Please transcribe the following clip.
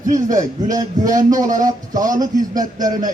Ve güvenli olarak sağlık hizmetlerine.